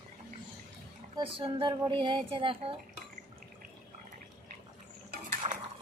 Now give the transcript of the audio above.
খুব সুন্দর বড়ি হয়েছে দেখো।